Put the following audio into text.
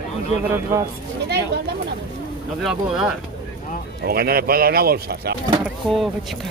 Евро 20. No te la puedo dar. Como que no le puedo dar una bolsa. Морковочка.